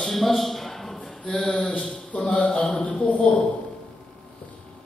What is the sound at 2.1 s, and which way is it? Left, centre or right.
Speech, left.